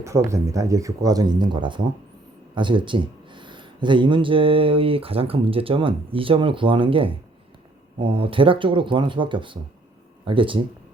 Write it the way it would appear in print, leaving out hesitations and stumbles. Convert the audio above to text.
풀어도 됩니다. 이게 교과 과정에 있는 거라서. 아시겠지? 그래서 이 문제의 가장 큰 문제점은 이 점을 구하는 게 대략적으로 구하는 수밖에 없어. 알겠지?